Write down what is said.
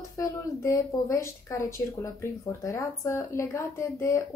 Tot felul de povești care circulă prin fortăreață legate de